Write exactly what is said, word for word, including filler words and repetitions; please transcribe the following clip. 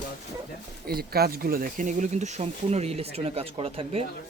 এই যে কাজগুলো দেখেন, এগুলো কিন্তু সম্পূর্ণ রিয়েল স্টোনে কাজ করা থাকবে।